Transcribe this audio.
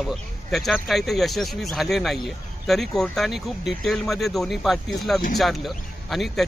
त्याच्यात काही ते यशस्वी झाले नाहीये. तरी कोर्टाने खूप डिटेलमध्ये दोन्ही पार्टीजला विचारलं आणि.